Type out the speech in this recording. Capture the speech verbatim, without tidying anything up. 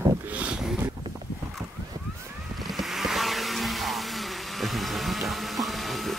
Everyone's like, what the fuck?